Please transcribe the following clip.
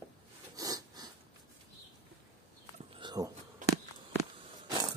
So.